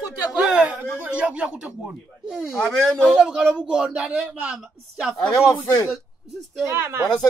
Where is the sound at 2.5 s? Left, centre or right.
Centre.